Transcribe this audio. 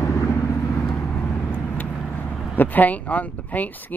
The paint scheme.